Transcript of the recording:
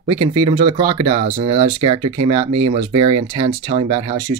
We can feed them to the crocodiles. And another character came at me and was very intense, telling about how she was